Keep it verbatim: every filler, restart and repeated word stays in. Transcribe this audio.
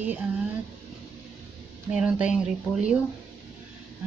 At meron tayong repolyo.